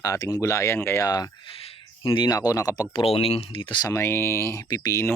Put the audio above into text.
Ating gulayan, kaya hindi na ako nakapag-pruning dito sa may pipino.